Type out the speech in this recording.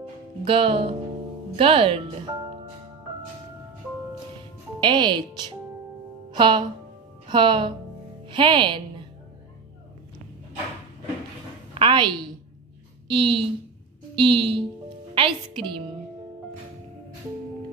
G, girl. H, H, H, hen. I, E, E, ice cream.